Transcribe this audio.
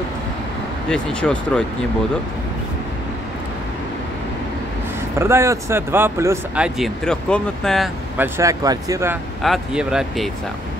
Здесь ничего строить не будут. Продается 2 плюс 1. Трехкомнатная большая квартира от европейца.